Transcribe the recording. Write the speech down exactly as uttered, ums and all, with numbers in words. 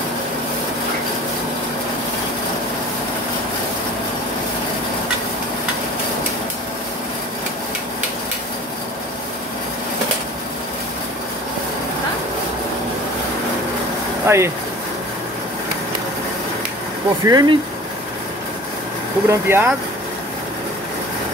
Aí. Ficou firme. Ficou grampeado.